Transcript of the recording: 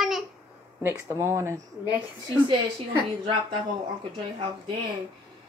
Next morning. Next. She said she gonna be dropped off at Uncle Dre's house. Then.